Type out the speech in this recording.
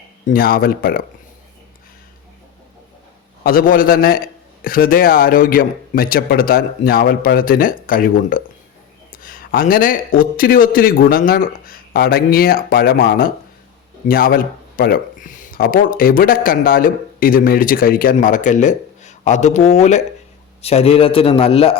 ഞാവൽപ്പഴം. അതുപോലെ തന്നെ ഹൃദയ ആരോഗ്യം മെച്ചപ്പെടുത്താൻ ഞാവൽപ്പഴത്തിന് കഴിവുണ്ട്. അങ്ങനെ ഒത്തിരി ഒത്തിരി ഗുണങ്ങൾ അടങ്ങിയ പഴമാണ് ഞാവൽപ്പഴം. അപ്പോൾ എവിടെ കണ്ടാലും ഇത് മേടിച്ച് കഴിക്കാൻ മറക്കല്ല്. അതുപോലെ ശരീരത്തിന് നല്ല